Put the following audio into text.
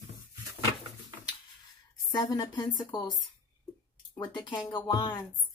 Seven of Pentacles with the King of Wands.